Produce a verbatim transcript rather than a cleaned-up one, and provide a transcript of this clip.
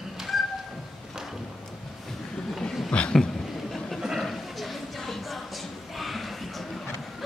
Just don't go too fast.